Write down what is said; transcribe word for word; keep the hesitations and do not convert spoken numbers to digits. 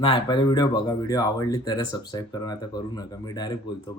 नाही, पहिले व्हिडिओ बघा. व्हिडिओ आवडली तरच सबस्क्राईब करा, आता करू नका. मी डायरेक्ट बोलतो.